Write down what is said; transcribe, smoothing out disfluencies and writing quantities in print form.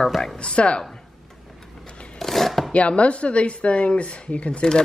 So, yeah, most of these things, you can see that